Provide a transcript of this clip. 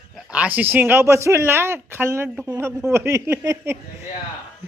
अशी शिंगाव बसवेल ना, खालनं डोंगरात वरील.